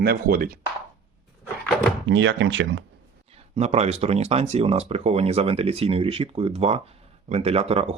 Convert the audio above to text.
Не входить ніяким чином. На правій стороні станції у нас приховані за вентиляційною решіткою два вентилятора.